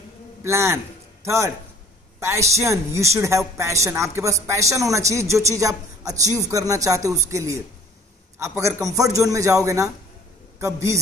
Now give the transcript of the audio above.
Plan. Third, passion. You should have passion. आपके पास passion होना चाहिए जो चीज आप अचीव करना चाहते हो उसके लिए। आप अगर कंफर्ट जोन में जाओगे ना, कभी।